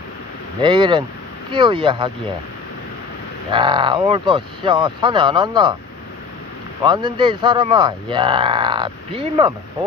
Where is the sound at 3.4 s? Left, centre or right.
Centre.